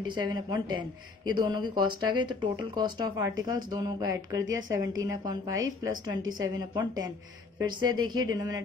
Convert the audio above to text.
27/10। ये दोनों की कॉस्ट आ गई। तो total cost of articles दोनों को ऐड कर दिया, 17/5 plus 27/10। फिर से देखिए, डिनोमिनेटर।